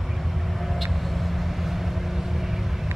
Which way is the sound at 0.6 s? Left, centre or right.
Centre.